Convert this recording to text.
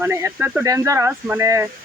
মানে এত এত ডেঞ্জারাস, মানে।